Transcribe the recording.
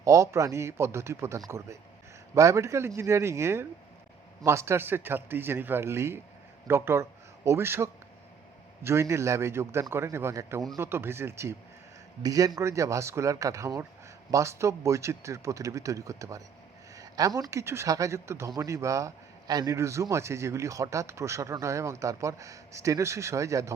অপ্রাণী পদ্ধতি প্রদান করবে। বায়োমেডিক্যাল ইঞ্জিনিয়ারিংয়ের মাস্টার্সের ছাত্রী জেনিফার লি ডক্টর অভিষেক জৈনের ল্যাবে যোগদান করেন এবং একটা উন্নত vessel chip design করেন যা ভাস্কুলার কাঠামোর বাস্তব বৈচিত্র্যের প্রতিলিপি তৈরি করতে পারে। এমন কিছু শাখাযুক্ত ধমনী বা অ্যানিউরিজম আছে যেগুলি হঠাৎ প্রসারণ হয় এবং তারপর স্টেনোসিস হয়, যা।